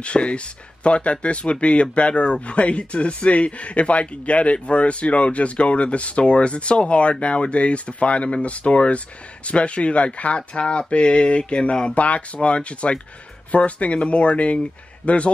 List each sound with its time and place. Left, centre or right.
0.0 s speech: left